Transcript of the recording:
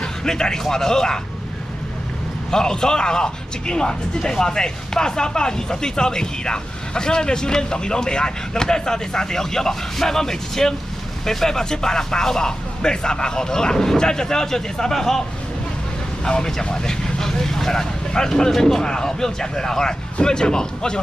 你家己看就好啊。好，有错啦吼，一斤偌济，这块偌济，130、120绝对走袂去啦。啊，看咱卖收冷冻，伊拢袂害，两袋三袋三袋予去好无？莫讲卖1000，卖800、700、600好无？卖300块就好啊。这食这我招一个300块。啊，我欲食完咧，来来，啊，就免讲啊啦吼，不用讲的啦，好来，你欲食无？我想。